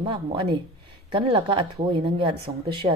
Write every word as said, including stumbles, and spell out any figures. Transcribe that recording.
Makmawh a ni. Kan laka a thu in a ngiat zawng te hriat.